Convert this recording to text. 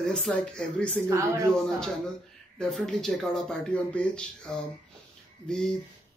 Just like every single video on our channel, definitely check out our Patreon page. We